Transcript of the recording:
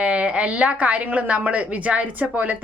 എല്ലാ കാര്യങ്ങളും നമ്മൾ വിചാരിച്ച പോലെ.